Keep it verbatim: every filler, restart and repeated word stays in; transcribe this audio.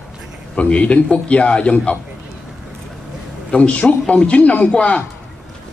và nghĩ đến quốc gia dân tộc. Trong suốt ba mươi chín năm qua.